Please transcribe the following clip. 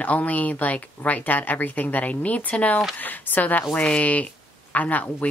Only like write down everything that I need to know, so that way I'm not